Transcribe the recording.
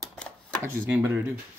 Actually, it's getting better to do.